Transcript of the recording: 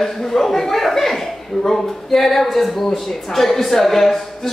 We rolling. Like, wait a minute. We rolling. Yeah, that was just bullshit talk. Check this out, guys. This